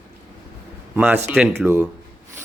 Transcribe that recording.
మా అసిస్టెంట్లు.